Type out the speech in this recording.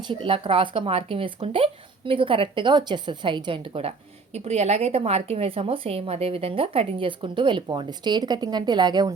ఇలా క్రాస్గా మార్కింగ్ వేసుకుంటే మీకు కరెక్ట్గా వచ్చేస్తుంది సైడ్ జాయింట్ కూడా. ఇప్పుడు ఎలాగైతే మార్కింగ్ వేసామో సేమ్ అదే విధంగా కటింగ్ చేసుకుంటూ వెళ్ళిపోండి. స్ట్రేట్ కటింగ్ అంటే ఇలాగే ఉంటుంది.